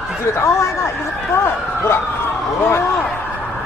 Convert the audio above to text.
崩れた。 Oh my god、やった。ほら、ほら。